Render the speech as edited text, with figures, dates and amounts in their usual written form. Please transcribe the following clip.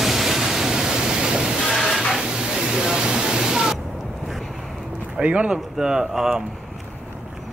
Are you going to the?